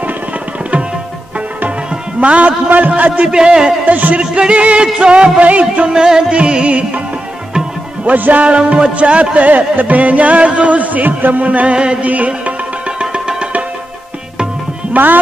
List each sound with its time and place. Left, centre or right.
2.1 s a man's voice: right
3.0 s music: right
3.3 s music: right
3.8 s music: right
4.2 s music: right
5.9 s music: centre
8.0 s music: right
8.5 s music: right
11.7 s music: right
14.9 s music: right